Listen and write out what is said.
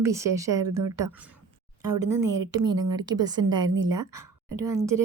വിശേഷമായിരുന്നു കേട്ടോ. അവിടുന്ന് നേരിട്ട് മീനങ്ങാടിക്ക് ബസ് ഉണ്ടായിരുന്നില്ല. ഒരു 5:30.